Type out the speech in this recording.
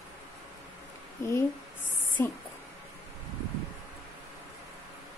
E 5.